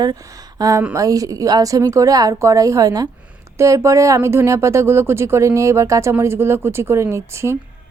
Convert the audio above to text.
আলসেমি করে আর করাই হয় না। তো এরপরে আমি ধনিয়া পাতাগুলো কুচি করে নিয়ে এবার কাঁচামরিচগুলো কুচি করে নিচ্ছি।